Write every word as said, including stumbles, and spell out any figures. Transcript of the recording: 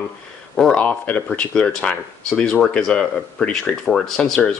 Or off at a particular time. So these work as a, a pretty straightforward sensor as